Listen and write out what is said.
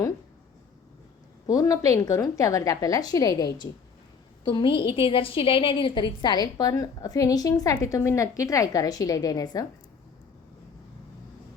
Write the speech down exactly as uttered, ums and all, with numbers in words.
पूर्ण प्लेन करून त्यावरती आपल्याला शिलाई द्यायची. तुम्ही इथे जर शिलाई नाही दिली तरी चालेल, पण फिनिशिंगसाठी तुम्ही नक्की ट्राय करा शिलाई देण्याचं.